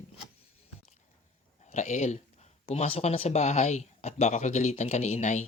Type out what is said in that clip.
Rael, pumasok ka na sa bahay at baka kagalitan ka ni inay.